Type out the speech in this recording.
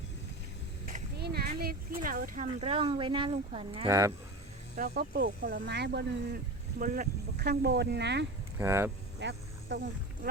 นี่นะที่เราทำร่องไว้หน้าลุงขวัญนะ ครับ เราก็ปลูกผลไม้บนข้างบนนะ ครับ แล้วตรง